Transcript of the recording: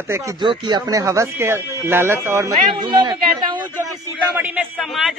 कि जो कि अपने हवस के लालच और मैं उन लोगों को कहता हूँ जो कि सीतामढ़ी में समाज।